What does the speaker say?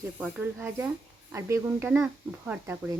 যে পটল ভাজা আর বেগুনটা না ভর্তা করে।